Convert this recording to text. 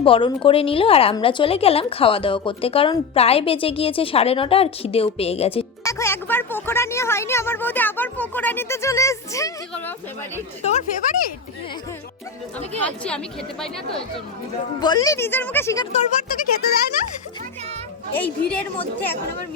বরণ করে নিল আর আমরা চলে গেলাম খাওয়া দাওয়া করতে, কারণ প্রায় বেজে গিয়েছে 9:30 আর খিদেও পেয়ে গেছে। দেখো একবার পকোড়া নিয়ে হয়নি, আমার বৌদি আবার পকোড়া নিতে চলে এসেছে। তোমার ফেভারিট? আমি খাচ্ছি, আমি খেতে পাই না তো এর জন্য। বললি নিজের মুখে শিকার, তোর বর তোকে খেতে দেয় না। এই ভিড়ের মধ্যে এখন আবার।